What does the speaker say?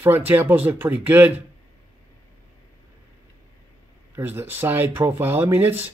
Front tampos look pretty good. There's the side profile. I mean, it's